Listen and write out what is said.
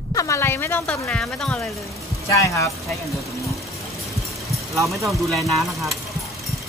ทำอะไรไม่ต้องเติมน้ำไม่ต้องอะไรเลย ใช่ครับ ใช้กันเดียวตรงนี้ เราไม่ต้องดูแลน้ำนะครับ